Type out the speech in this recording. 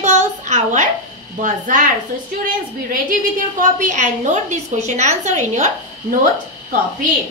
Our bazaar. So students, be ready with your copy and note this question answer in your note copy.